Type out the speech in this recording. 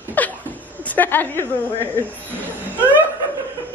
Dad, you're the worst.